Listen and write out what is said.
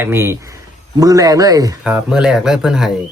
กนี่ มือแรกเลย ครับมื้อแรกเลยเพิ่นให้